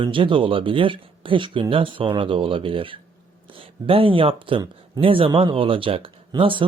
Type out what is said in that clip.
Önce de olabilir, 5 günden sonra da olabilir. Ben yaptım. Ne zaman olacak? Nasıl?